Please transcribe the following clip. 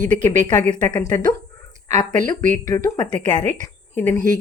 ಇದಕ್ಕೆ ಬೇಕಾಗಿರ್ತಕ್ಕಂಥದ್ದು apple, beetroot ಮತ್ತು carrot. ಇದನ್ನು ಹೀಗೆ.